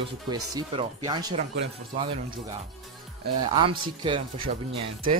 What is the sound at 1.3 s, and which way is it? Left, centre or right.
Speech, right.